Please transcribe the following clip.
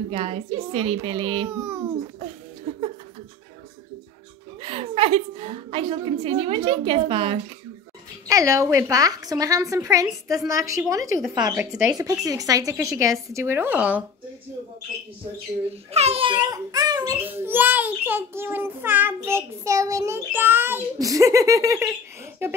Guys, you silly Billy. Right, I shall continue when Jake gets back. Hello, we're back. So my handsome prince doesn't actually want to do the fabric today, so Pixie's excited because she gets to do it all. Hello, I was yay to doing fabric sewing a day. You're